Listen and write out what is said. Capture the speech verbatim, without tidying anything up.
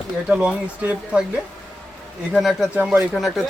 এটা long step থাকবে, এখানে একটা চেম্বার, এখানে একটা।